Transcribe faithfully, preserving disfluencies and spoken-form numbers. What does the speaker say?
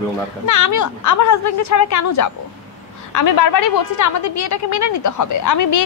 না, আমি আমার হাজবেন্ডকে ছাড়া কেন যাব? আমি বারবারই বলছি যে আমাদের বিয়েটাকে মেনে নিতে হবে। আমি বিয়ে।